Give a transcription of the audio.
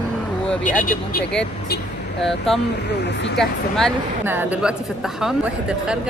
وبيقدم منتجات تمر، وفي كهف ملح. إحنا دلوقتي في الطحان واحد الخارجة.